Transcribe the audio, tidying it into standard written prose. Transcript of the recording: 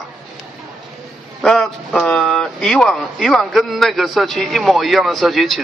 那以往跟那个社区一模一样的社区，其实。